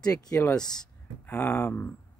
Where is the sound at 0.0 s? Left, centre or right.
Left.